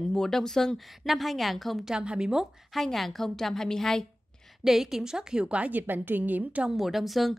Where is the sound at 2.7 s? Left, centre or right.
Centre.